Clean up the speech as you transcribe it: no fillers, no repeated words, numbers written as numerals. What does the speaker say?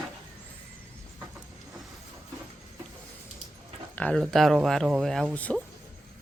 હાલો, તારો વારો હવે, આવું છું.